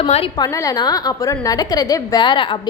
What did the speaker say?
மாதிரி பண்ணலைன்னா அப்புறம் நடக்கிறதே வேற அப்படி.